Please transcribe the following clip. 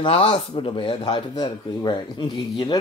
hospital bed, hypothetically, right? You know.